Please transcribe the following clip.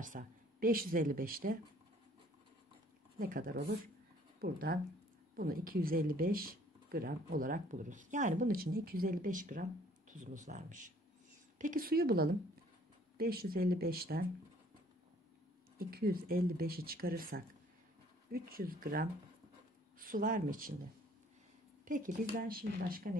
555'te ne kadar olur? Buradan bunu 255 gram olarak buluruz. Yani bunun içinde 255 gram tuzumuz varmış. Peki suyu bulalım. 555'ten 255'i çıkarırsak 300 gram su var mı içinde? Peki bizden şimdi başka ne?